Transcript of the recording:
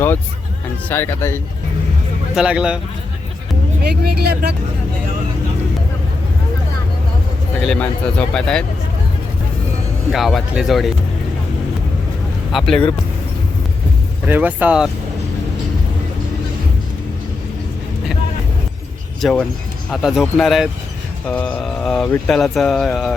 रोज आणि सारखा ताई कसं लागलं? वेगवेगळ्या प्रकार. सगळे माणसं झोपात आहेत. गावातले जोडे, आपले ग्रुप रेवसा जेवण. आता झोपणार आहेत. विठ्ठलाचं.